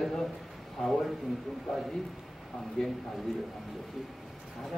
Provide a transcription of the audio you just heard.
4월 중순까지 환경 관리를 하는 것이 가장.